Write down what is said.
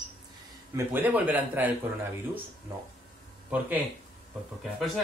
¿Me puede volver a entrar el coronavirus? No. ¿Por qué? Pues porque la próxima